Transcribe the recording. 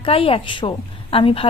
একাই 100। আমি।